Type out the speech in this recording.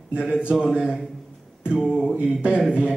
Nelle zone più impervie.